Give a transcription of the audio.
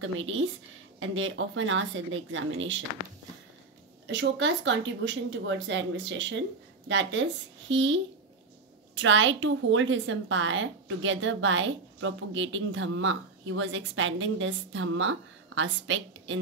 Committees, and they often ask in the examination. Ashoka's contribution towards the administration, that is, he tried to hold his empire together by propagating Dhamma. He was expanding this Dhamma aspect in